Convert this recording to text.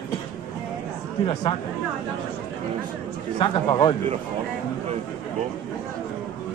Tira Saka. Saka fa gol. Tira forte. Boh.